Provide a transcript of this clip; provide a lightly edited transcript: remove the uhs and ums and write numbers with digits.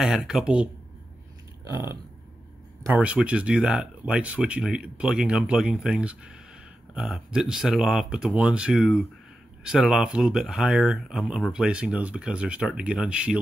I had a couple power switches do that, light switch, you know, plugging, unplugging things. Didn't set it off, but the ones who set it off a little bit higher, I'm replacing those because they're starting to get unshielded.